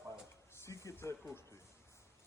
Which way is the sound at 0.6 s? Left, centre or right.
Left.